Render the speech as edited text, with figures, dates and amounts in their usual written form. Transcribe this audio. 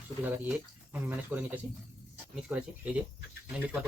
ছোট জায়গা দিয়ে আমি ম্যানেজ করে নিতেছি, মিক্স করেছি। এই যে মিক্স।